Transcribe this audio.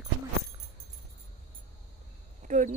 Good.